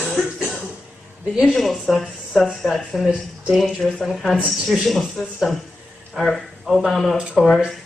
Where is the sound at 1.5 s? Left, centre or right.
Centre.